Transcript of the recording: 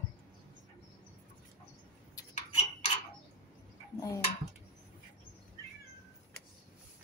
Ayan.